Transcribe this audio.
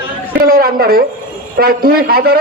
আন্ডারে প্রায় 2000।